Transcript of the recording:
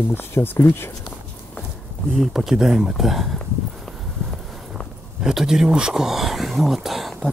Мы сейчас ключ и покидаем эту деревушку. Вот так.